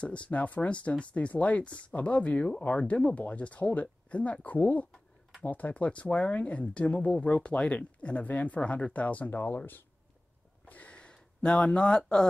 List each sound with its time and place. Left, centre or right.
0.0 s speech: left
10.6 s a sound: left
11.0 s speech: centre